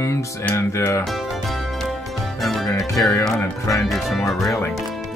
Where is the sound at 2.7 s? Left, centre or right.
Centre.